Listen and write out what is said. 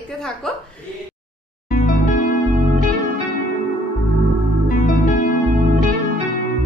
দেখতে থাকো।